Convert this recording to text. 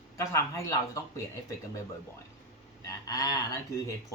ก็ทำให้เราจะต้องเปลี่ยนเอฟเฟกต์กันไปบ่อยๆนะนั่นคือเหตุผล